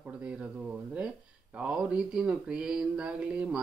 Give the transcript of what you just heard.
ಕೊಡದೇ ಇರೋದು. ಅಂದರೆ ಯಾವ ರೀತಿಯೂ ಕ್ರಿಯೆಯಿಂದಾಗಲಿ.